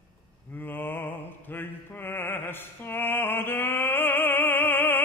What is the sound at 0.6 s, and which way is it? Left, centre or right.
Mantra, left.